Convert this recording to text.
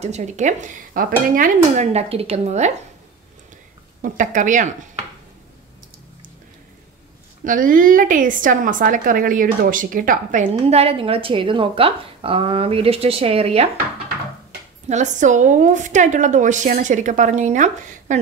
ശരിക്കും. പിന്നെ ഞാനിന്ന് ഉണ്ടാക്കിയിരിക്കുന്നത് മുട്ടക്കറിയാണ്. നല്ല ടേസ്റ്റാണ് മസാലക്കറികൾ ഈ ഒരു ദോശയ്ക്ക് കേട്ടോ. അപ്പോൾ എന്തായാലും നിങ്ങൾ ചെയ്ത് നോക്കുക. വീഡിയോ ഇഷ്ടം ഷെയർ ചെയ്യുക. നല്ല സോഫ്റ്റ് ആയിട്ടുള്ള ദോശയാണ് ശരിക്കും പറഞ്ഞു കഴിഞ്ഞാൽ.